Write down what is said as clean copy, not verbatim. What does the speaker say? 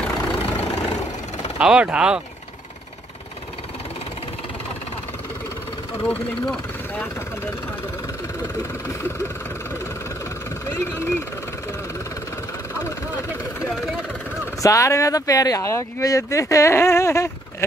आओ उठाओ। रोक लेंगे। मेरी गंगी। सारे में तो पैर आया की वजह से।